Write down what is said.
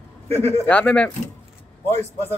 यहाँ पे ma'am. Boys बस।